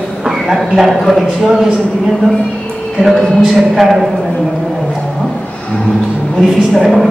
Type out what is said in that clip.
La conexión y el sentimiento creo que es muy cercano con el latinoamericano, ¿no? Muy difícil también porque